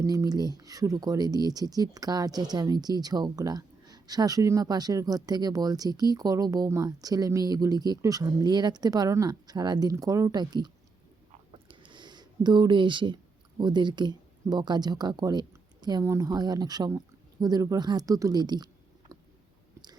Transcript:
মিলে শুরু করে দিয়েছে চিৎকার, চেঁচামেচি, ঝগড়া। শাশুড়ি মা পাশের ঘর থেকে বলছে, কি করো বৌমা, ছেলে মেয়ে এগুলিকে একটু সামলিয়ে রাখতে পারো না? সারাদিন করোটা কি? দৌড়ে এসে ওদেরকে বকাঝকা করে। এমন হয় অনেক সময় ওদের উপর হাতও তুলে দিই।